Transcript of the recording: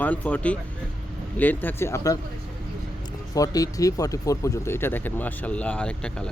140 length থাকছে আপনার 43 44 পর্যন্ত। এটা দেখেন মাশাআল্লাহ আরেকটা কালার।